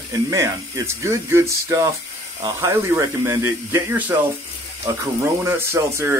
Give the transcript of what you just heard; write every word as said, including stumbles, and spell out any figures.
And man, it's good, good stuff. Uh, highly recommend it. Get yourself a Corona Seltzer.